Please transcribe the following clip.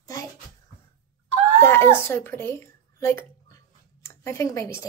That is so pretty. Like, my finger may be